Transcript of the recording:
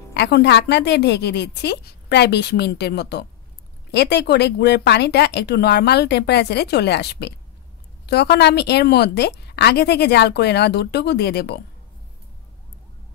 এখন ঢাকনা দিয়ে ঢেকে দিচ্ছি প্রায় 20 মিনিটের মতো। এতে করে গুড়ের পানিটা একটু নর্মাল টেম্পারেচারে চলে আসবে। তখন আমি এর মধ্যে আগে থেকে জাল করে নেওয়া দুধটুকু দিয়ে দেব।